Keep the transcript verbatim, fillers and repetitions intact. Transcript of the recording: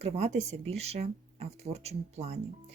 Розкриватися більше в творчому плані.